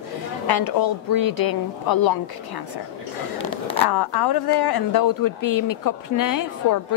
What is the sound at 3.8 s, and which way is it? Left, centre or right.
Speech, left.